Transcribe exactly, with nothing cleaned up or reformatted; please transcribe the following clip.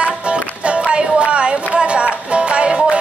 จะไปไหว้พระจะขึ้นไปบน